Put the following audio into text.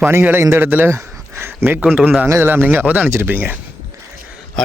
பணிகளை இந்த இடத்துல மேற்கொண்டிருந்தாங்க. இதெல்லாம் நீங்கள் அவதானிச்சிருப்பீங்க.